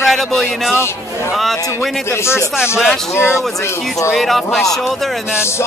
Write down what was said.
Incredible, you know. To win it the first time last year was a huge weight off my shoulder, and then